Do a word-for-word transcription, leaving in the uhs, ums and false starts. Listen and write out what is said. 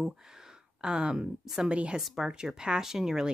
Um, somebody has sparked your passion. You're really